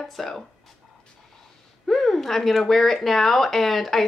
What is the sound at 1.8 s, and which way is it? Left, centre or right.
A woman's voice, centre.